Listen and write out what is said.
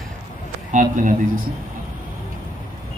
हाथ लगा दीजिए सर।